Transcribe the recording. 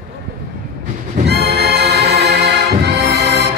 (no speech)